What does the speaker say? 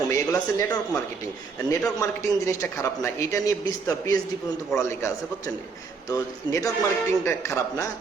এগুলো আছে network marketing. Network marketing জিনিসটা খারাপ না, এটা নিয়ে বিস্তর পিএইচডি পর্যন্ত পড়ালেখা আছে, বুঝছেন? তো নেটওয়ার্ক মার্কেটিংটা খারাপ না।